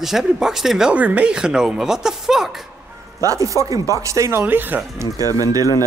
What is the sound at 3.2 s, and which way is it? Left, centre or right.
Speech, right.